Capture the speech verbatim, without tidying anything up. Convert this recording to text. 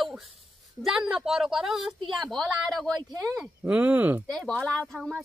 जान्न परो कर अस्ति यहाँ भल आएर गइथेँ, त्यही भल आएको ठाउँमा।